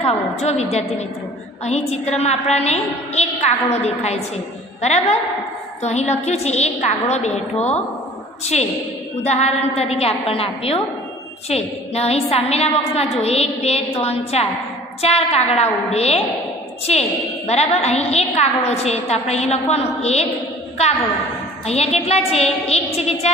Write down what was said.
દેખાવો. જો વિદ્યાર્થી મિત્રો, અહીં ચિત્રમાં આપણને એક કાગડો દેખાય છે, બરાબર? તો અહીં લખ્યું છે એક કાગડો બેઠો છે, ઉદાહરણ તરીકે આપણને આપ્યું છે. ને અહીં સામેના બોક્સમાં જો 1, 2, 3, 4, 4 કાગડા ઉડે છે, બરાબર? અહીં એક કાગડો છે, તો આપણે અહીં લખવાનું એક કાગડો. અહીંયા કેટલા છે? એક છે કે ચાર?